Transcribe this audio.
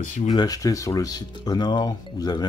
Si vous l'achetez sur le site Honor, vous avez